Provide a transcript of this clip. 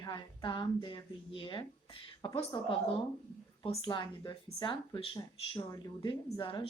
Там, де ви є. Апостол Павло в посланні до Ефесян пише, що люди зараз